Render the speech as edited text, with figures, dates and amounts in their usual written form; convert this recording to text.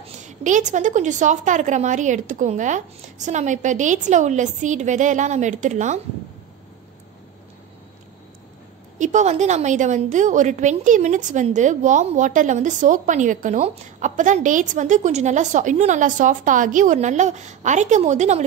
Dates வந்து கொஞ்சம் சாஃப்டாக இருக்கிற மாதிரி எடுத்துக்கோங்க. ஸோ நம்ம இப்போ டேட்ஸில் உள்ள சீட் விதையெல்லாம் நம்ம எடுத்துடலாம். இப்போ வந்து நம்ம இதை வந்து ஒரு 20 மினிட்ஸ் வந்து வார்ம் வாட்டரில் வந்து சோக் பண்ணி வைக்கணும். அப்போ தான் டேட்ஸ் வந்து கொஞ்சம் நல்லா இன்னும் நல்லா சாஃப்ட் ஆகி ஒரு நல்லா அரைக்கும் போது நம்மளுக்கு.